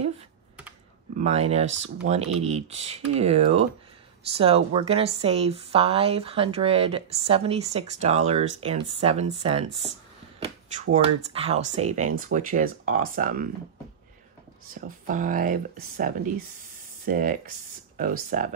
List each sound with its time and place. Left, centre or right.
1.1 s speech: centre
10.7 s speech: centre
14.7 s speech: right